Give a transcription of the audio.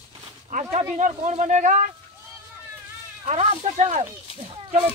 आज का विनर कौन बनेगा? आराम से चलो।